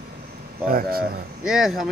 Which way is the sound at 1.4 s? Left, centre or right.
Centre.